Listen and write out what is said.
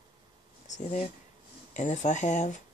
See there? And if I have